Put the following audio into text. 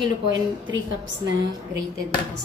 Kilo po and 3 cups na grated na.